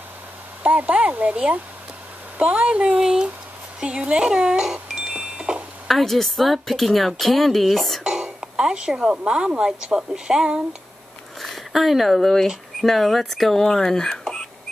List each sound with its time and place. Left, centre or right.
0.7 s speech: right
3.0 s speech: centre
5.0 s wind chime: centre
5.9 s a woman's voice: centre
8.0 s speech: centre
11.4 s speech: centre